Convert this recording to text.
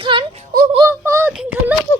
ขัน โอ้โอ้โอ้แข่งขันเริ่ม